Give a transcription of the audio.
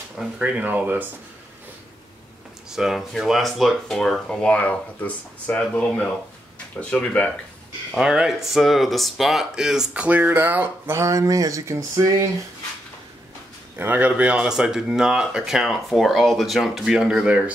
Uncrating all this. So your last look for a while at this sad little mill, but she'll be back. All right, so the spot is cleared out behind me, as you can see. And I gotta be honest, I did not account for all the junk to be under there.